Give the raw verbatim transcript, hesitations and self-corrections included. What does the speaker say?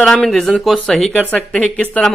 तरह हम इन रीजन को सही कर सकते हैं, किस तरह।